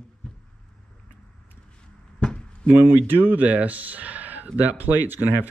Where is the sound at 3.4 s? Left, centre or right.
Right.